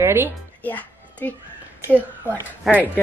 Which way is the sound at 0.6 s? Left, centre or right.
Left.